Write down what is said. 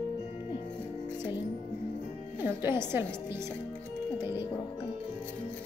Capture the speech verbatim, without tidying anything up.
Nii, sõlm. Ainult ühest sõlmest piisab, nad ei liigu rohkem.